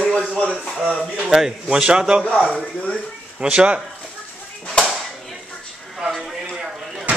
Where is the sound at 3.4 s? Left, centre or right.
Right.